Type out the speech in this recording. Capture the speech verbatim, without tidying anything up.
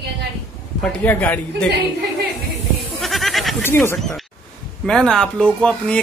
फट गया गाड़ी, देख लो, कुछ नहीं हो सकता। मैं ना आप लोगों को अपनी।